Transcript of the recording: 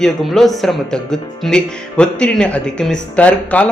ఉద్యోగంలో శ్రమ తగ్గుతుంది. ఒత్తిడిని అధిగమిస్తారు.